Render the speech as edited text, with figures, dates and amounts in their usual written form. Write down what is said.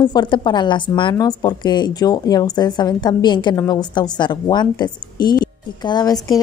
Muy fuerte para las manos porque yo, ya ustedes saben también que no me gusta usar guantes y cada vez que